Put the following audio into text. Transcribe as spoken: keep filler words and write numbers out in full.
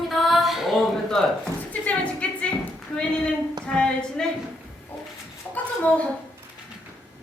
어, 그래 딸. 숙제 때문에 죽겠지? 교인이는 잘 지내? 어, 똑같죠 뭐.